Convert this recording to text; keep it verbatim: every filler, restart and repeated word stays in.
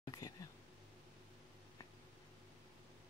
Okay now.